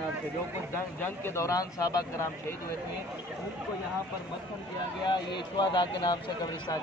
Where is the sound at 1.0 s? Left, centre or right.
Left.